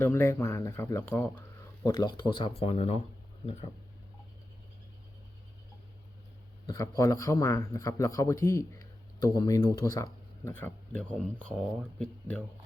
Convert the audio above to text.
เริ่มแรกมานะครับ แล้วก็ปลดล็อกโทรศัพท์ก่อนนะเนาะนะครับ พอเราเข้ามานะครับ เราเข้าไปที่ตัวเมนูโทรศัพท์นะครับ เดี๋ยวผมขอปิดเดี๋ยว